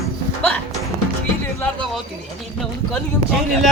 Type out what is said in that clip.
ಬಾ. ಚೀಲ ಇರ್ಲಾರ್ದ ಹೋಗ್ತೀನಿ. ನಿನ್ನ ಒಂದು ಕಲ್ಲಿಗೆ. ಚೀಲ.